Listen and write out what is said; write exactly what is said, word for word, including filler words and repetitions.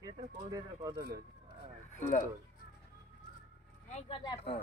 କୋଉଠି କରିଦେଲେ। ହେଲା।